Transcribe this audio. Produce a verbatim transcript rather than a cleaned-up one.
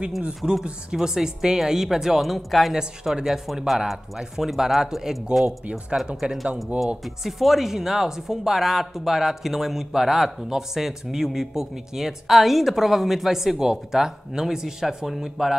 Vídeo nos grupos que vocês têm aí pra dizer, ó, não cai nessa história de iPhone barato. iPhone barato é golpe, os caras estão querendo dar um golpe. Se for original, se for um barato, barato que não é muito barato, novecentos, mil, mil e pouco, mil e quinhentos, ainda provavelmente vai ser golpe, tá? Não existe iPhone muito barato.